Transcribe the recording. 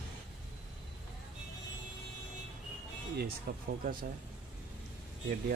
ये इसका फोकस है, ये।